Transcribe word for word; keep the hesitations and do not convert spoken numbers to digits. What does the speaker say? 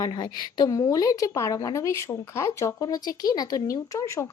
হয়। তো মৌলের যে পারমাণবিক সংখ্যা যখন হচ্ছে কি না তো নিউট্রন সংখ্যা।